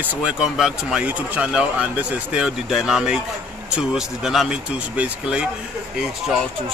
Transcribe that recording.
So welcome back to my YouTube channel, and this is still the dynamic tools. The dynamic tools basically is just to